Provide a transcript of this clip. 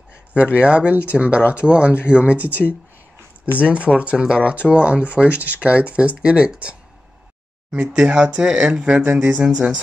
Variable Temperatur und Humidity sind für Temperatur und Feuchtigkeit festgelegt. Mit DHT11 werden diese Sensoren.